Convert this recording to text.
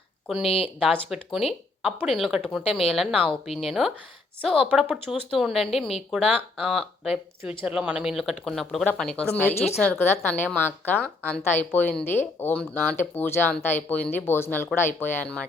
కొన్ని దాచిపెట్టుకుని అప్పుడు ఇల్లు కట్టుకుంటే మేలని నా ఒపీనియన్. సో అప్పుడప్పుడు చూస్తూ ఉండండి, మీకు కూడా రేపు ఫ్యూచర్లో మనం ఇల్లు కట్టుకున్నప్పుడు కూడా పనికి వస్తాయి. మీరు చూస్తున్నారు కదా, తనే మా అక్క. అంతా అయిపోయింది, ఓం అంటే పూజ అంతా అయిపోయింది, భోజనాలు కూడా అయిపోయాయి అన్నమాట.